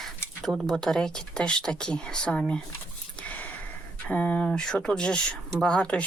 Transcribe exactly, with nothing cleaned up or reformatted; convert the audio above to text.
Тут батарейки теж такі самі. Е, Що тут же ж багато.